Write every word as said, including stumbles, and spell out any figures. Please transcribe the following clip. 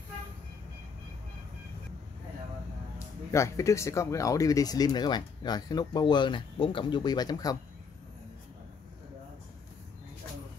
Rồi phía trước sẽ có một cái ổ đê vê đê slim này các bạn. Rồi cái nút power nè, bốn cổng u ét bê ba chấm không.